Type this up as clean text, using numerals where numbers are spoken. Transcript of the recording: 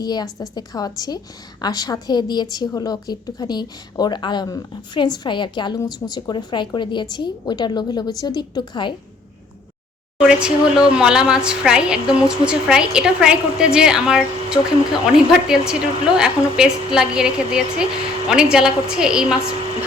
দিয়ে আস্তে আস্তে খাওয়াচ্ছি। আর সাথে দিয়েছি হলো ওকে একটুখানি ওর ফ্রেঞ্চ ফ্রাই আর কি, আলু মুচমুচে করে ফ্রাই করে দিয়েছি। ওইটার লোভে লোভে যদি একটু খায়। করেছি হলো মলা মাছ ফ্রাই, একদম মুচমুচে ফ্রাই। এটা ফ্রাই করতে যে আমার চোখে মুখে অনেকবার তেল ছিটে উঠলো, এখনও পেস্ট লাগিয়ে রেখে দিয়েছি, অনেক জ্বালা করছে। এই মাছ।